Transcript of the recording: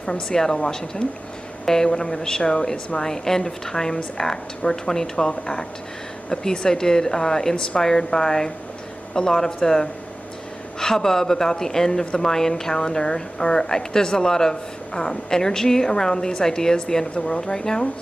From Seattle, Washington. Today what I'm going to show is my End of Times Act, or 2012 Act, a piece I did inspired by a lot of the hubbub about the end of the Mayan calendar. There's a lot of energy around these ideas, the end of the world right now.